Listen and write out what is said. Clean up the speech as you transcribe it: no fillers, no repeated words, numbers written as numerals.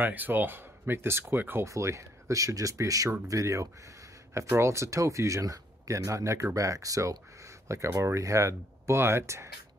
All right, so I'll make this quick, hopefully. This should just be a short video. After all, it's a ToeFusion. Again, not neck or back, so like I've already had, but